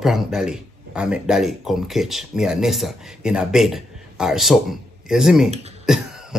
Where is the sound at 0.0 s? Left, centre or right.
Centre.